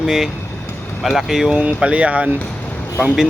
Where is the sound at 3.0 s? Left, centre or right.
Centre.